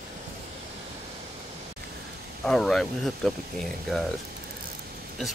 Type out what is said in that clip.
All right, we hooked up again, guys. This